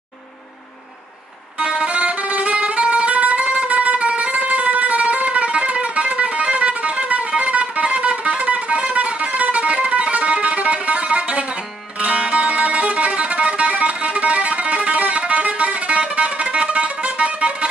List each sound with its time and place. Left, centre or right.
1.6 s music: right